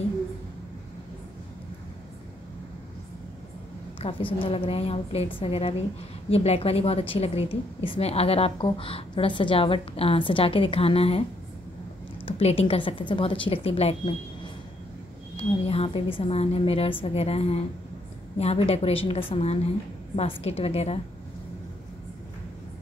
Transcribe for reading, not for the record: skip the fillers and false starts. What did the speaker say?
काफ़ी सुंदर लग रहे हैं। यहाँ पे प्लेट्स वगैरह भी, ये ब्लैक वाली बहुत अच्छी लग रही थी। इसमें अगर आपको थोड़ा सजा के दिखाना है तो प्लेटिंग कर सकते थे, बहुत अच्छी लगती है ब्लैक में। और यहाँ पे भी सामान है, मिरर्स वगैरह हैं, यहाँ भी डेकोरेशन का सामान है, बास्केट वगैरह।